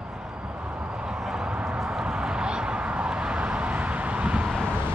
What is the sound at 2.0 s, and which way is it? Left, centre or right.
Vehicle, centre.